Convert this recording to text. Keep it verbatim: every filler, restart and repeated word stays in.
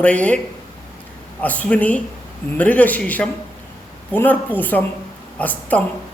முறையே அஸ்வினி, மிருகசீஷம், புனர்பூசம், அஸ்தம்.